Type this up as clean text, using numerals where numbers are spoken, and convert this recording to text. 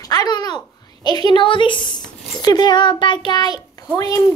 I don't know. If you know this superhero bad guy, put him